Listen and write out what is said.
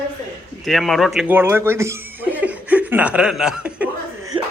તેમાં રોટલી ગોળ હોય કોઈ દી? ના રે ના.